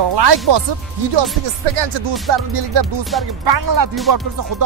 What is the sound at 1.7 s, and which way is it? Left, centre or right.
Music, right.